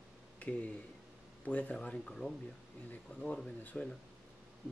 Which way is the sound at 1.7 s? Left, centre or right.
Centre.